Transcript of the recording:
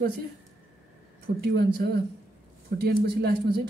पछि 41 छ, 41 पछि लास्टमा चाहिँ।